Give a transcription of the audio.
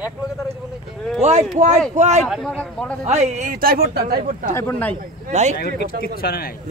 Quiet quiet quiet. এই ট্রাইপডটা, ট্রাইপডটা। Tripod নাই। নাই? কিচ্ছু নাই।